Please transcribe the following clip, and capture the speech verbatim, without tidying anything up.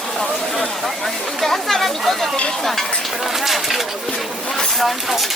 이제 한 사람이 꺼도 되겠다.